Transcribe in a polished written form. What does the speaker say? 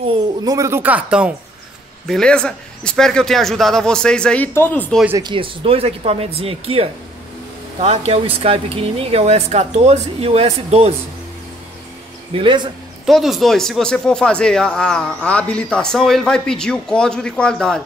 O número do cartão, beleza? Espero que eu tenha ajudado a vocês aí, todos os dois aqui, esses dois equipamentos aqui, ó, tá? Que é o Sky pequenininho, que é o S14 e o S12, beleza? Todos dois, se você for fazer a habilitação, ele vai pedir o código de qualidade.